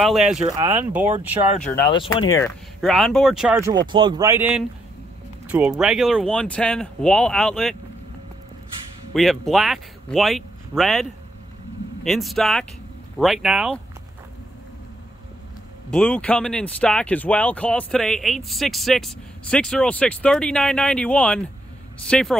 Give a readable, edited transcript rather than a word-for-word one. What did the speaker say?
Well as your onboard charger. Now this one here, your onboard charger will plug right in to a regular 110 wall outlet. We have black, white, red in stock right now. Blue coming in stock as well. Call us today, 866-606-3991. Safer.